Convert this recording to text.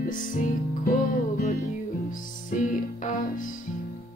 The sequel, but you see us.